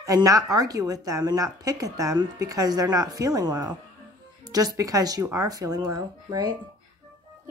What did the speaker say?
And not argue with them and not pick at them because they're not feeling well. Just because you are feeling well, right?